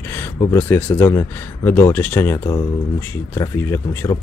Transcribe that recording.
Po prostu jest wsadzone, no do oczyszczenia to musi trafić w jakąś.